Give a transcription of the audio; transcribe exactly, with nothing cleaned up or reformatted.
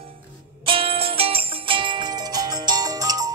(no speech)